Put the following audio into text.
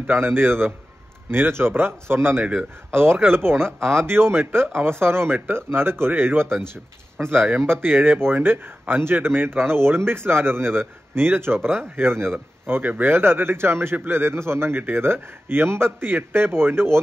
ആണ് എന്ത് ചെയ്തത്? നീരജ് ചോപ്ര സ്വർണം നേടിയത്. അത് ഓർക്കാൻ എളുപ്പമാണ്. ആദ്യവും 8, അവസാനവും 8, നടുക്കൊരു 75. മനസ്സിലായി? 87.58 മീറ്ററാണ് ഒളിമ്പിക്സിൽ ആരെറിഞ്ഞത്? Neeraj Chopra എറിഞ്ഞത്. Okay, world athletic ചാമ്പ്യൻഷിപ്പിൽ അദ്ദേഹത്തിന് സ്വർണം കിട്ടിയത് 88.